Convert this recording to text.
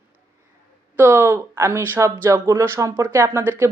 তো আমি সব জগগুলো সম্পর্কে আপনাদেরকে।